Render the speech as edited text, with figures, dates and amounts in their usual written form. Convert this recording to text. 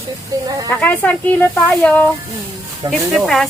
Naka 1 kilo tayo. 50 pesos.